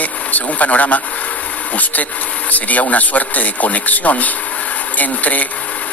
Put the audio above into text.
Según Panorama, usted sería una suerte de conexión entre